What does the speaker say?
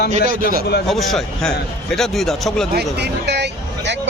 এটাও দুই দাঁত। অবশ্যই, হ্যাঁ, এটা দুই দাঁত, সবগুলো দুই দাঁত। তিনটাই।